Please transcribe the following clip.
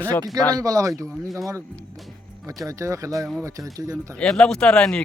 Cricket আমি ভালা পাই তো, আমি আমার বাচ্চা কাচ্চা খেলাই, আমার বাচ্চা কাচ্চা কেন থাকে। এবলা বুঝতা পাররায় নি,